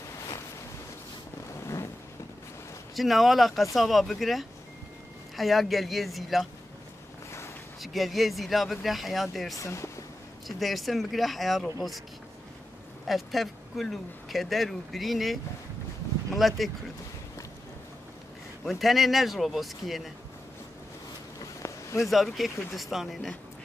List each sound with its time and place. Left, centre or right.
3.0 s speech: centre
7.8 s speech: centre
9.6 s speech: left
10.4 s speech: centre
13.0 s speech: centre
18.6 s speech: centre
21.6 s a sound: left
22.0 s speech: centre